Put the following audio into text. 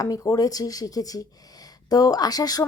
আমি করেছি, শিখেছি। তো আসার সময়।